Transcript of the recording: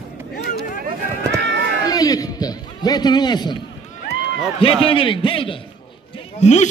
Halol yiqitdi. Zotini olsin. Zotini bering, bo'ldi.